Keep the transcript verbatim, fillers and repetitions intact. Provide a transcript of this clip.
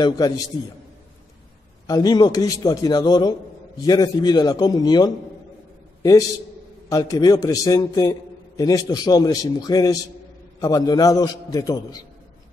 Eucaristía. Al mismo Cristo a quien adoro y he recibido en la comunión, es al que veo presente en estos hombres y mujeres abandonados de todos.